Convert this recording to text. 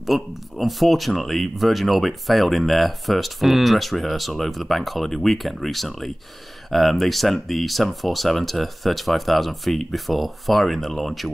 Unfortunately, Virgin Orbit failed in their first full dress rehearsal over the bank holiday weekend recently. They sent the 747 to 35,000 feet before firing the launcher.